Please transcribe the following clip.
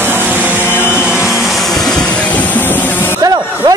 चलो।